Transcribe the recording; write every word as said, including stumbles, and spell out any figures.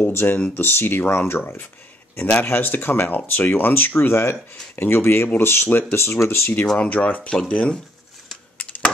Holds in the C D ROM drive. And that has to come out. So you unscrew that and you'll be able to slip. This is where the C D ROM drive plugged in.